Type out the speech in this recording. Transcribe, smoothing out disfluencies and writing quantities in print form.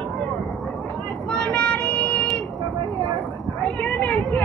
Come on, Maddie! Get him in.